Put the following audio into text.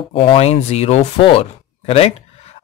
0.04, correct?